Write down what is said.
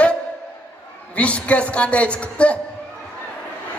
Vishkasi qanday chiqibdi?